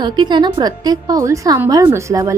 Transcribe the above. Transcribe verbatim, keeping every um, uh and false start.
की त्यांना प्रत्येक पाऊल सांभाळून उचलावं.